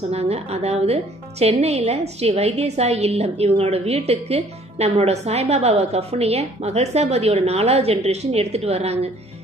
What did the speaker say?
சொன்னாங்க. அதாவது சென்னையில் ஸ்ரீ வைத்தியசாய் இல்லம் இவங்களோட வீட்டுக்கு நம்மளோட சாய்பாபாவை கஃபுனியை மகள்சாபதியோட 4வது ஜென்ரேஷன் எடுத்துகிட்டு வர்றாங்க.